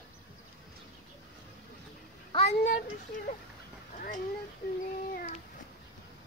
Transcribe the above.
Anne bir şey. Anne ne ya?